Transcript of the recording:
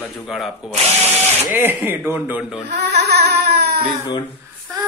जुगाड़ आपको बताने वाला। Don't don't don't please don't.